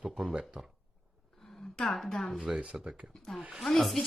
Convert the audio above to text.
Конвектор. Так, да. Здається таке. Так. Вони